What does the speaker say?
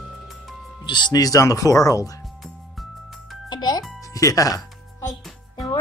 You just sneezed on the world. I did? Yeah. Like the